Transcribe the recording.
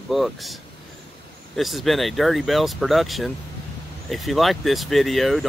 Books. This has been a Dirty Bells production. If you like this video,